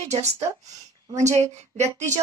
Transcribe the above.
जास्त म्हणजे व्यक्तीच्या.